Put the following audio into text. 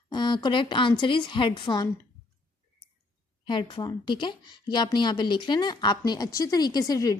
Correct answer is headphone, headphone, ठीक है। ये आपने यहाँ पे लिख लेना है, आपने अच्छे तरीके से रीड।